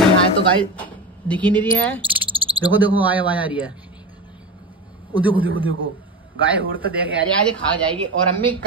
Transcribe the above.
यहाँ तो गाय दिख ही नहीं रही है। देखो देखो गाय आवाज आ रही है। वो देखो देखो देखो गाय और तो देख यार, आज खा जाएगी। और अम्मी।